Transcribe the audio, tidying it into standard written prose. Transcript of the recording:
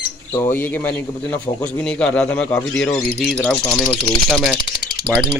तो ये कि मैंने इनके ऊपर इतना फोकस भी नहीं कर रहा था, मैं काफ़ी देर हो गई थी, ज़रा काम में मसरूफ़ था मैं। बर्ड्स।